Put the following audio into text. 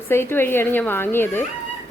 Website വഴിയാണ് ഞാൻ വാങ്ങിയത്.